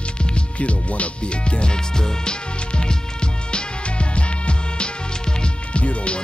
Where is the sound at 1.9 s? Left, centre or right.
Left.